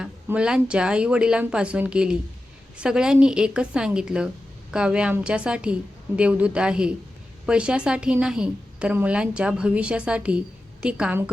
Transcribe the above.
मुलांच्या आईवडिलांपासून केली. सगळ्यांनी एकच सांगितलं, काव्या आमच्यासाठी देवदूत आहे. पैशासाठी नाही, तर मुलांच्या भविष्यासाठी ती काम.